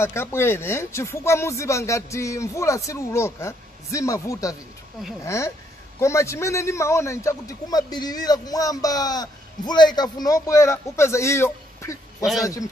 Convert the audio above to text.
Kabwere chifukwa muziva ngati mvula siluloka zimavuta vinthu, eh? Koma chimene ndimaona nchakuti kumabiriwira kumwamba, mvula ikafuna obwera upeza iyo kwasala.